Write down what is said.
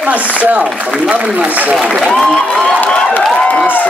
Myself. I'm loving myself.